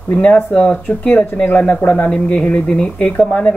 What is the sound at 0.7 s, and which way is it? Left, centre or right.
A man's voice, left.